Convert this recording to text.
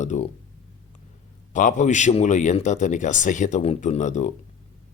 పాప విషయములో ఎంత అతనికి అసహ్యత ఉంటున్నదో.